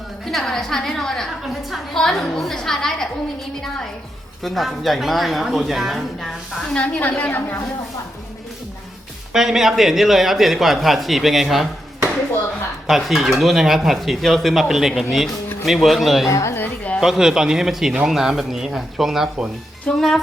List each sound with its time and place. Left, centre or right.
0.3 s a man's voice: centre
4.4 s a man's voice: centre
6.7 s a woman's voice: centre
9.3 s a man's voice: centre
12.9 s a man's voice: centre
16.3 s a woman's voice: left
16.6 s a sound: centre
17.0 s a man's voice: centre